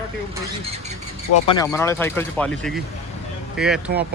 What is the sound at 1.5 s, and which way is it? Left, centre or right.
A man's voice, centre.